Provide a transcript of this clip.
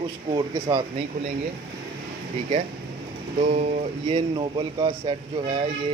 उस कोड के साथ नहीं खुलेंगे, ठीक है। तो ये नोबल का सेट जो है ये।